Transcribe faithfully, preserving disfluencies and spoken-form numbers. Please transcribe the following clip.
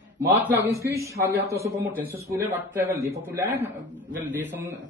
Matlagingskurs har vi hatt også på Mortensrud skole, vært veldig populær. Veldig sånn.